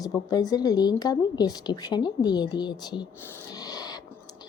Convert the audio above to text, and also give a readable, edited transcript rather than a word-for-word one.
Facebook পেজের link আমি ডিসক্রিপশানে দিয়ে দিয়েছি।